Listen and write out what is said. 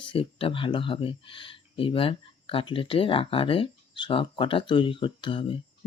শেপটা ভালো হবে। এবার কাটলেটের আকারে সব কটা তৈরি করতে হবে।